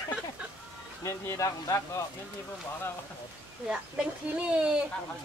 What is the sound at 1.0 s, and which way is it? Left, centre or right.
Speech, left.